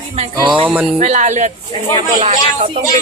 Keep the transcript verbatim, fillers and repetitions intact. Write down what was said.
อ๋อมัน เวลาเรืออันเนี้ยโบราณเขาต้องไป